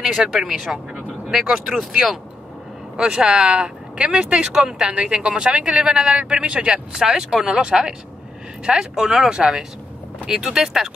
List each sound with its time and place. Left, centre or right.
0.2 s speech: centre
3.0 s speech: centre